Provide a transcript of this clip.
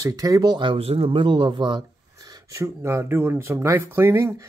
Table. I was in the middle of doing some knife cleaning.